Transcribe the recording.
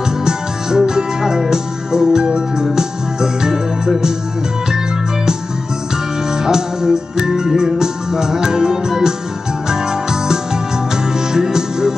So tired of working for nothing. She's tired of being my wife. She's a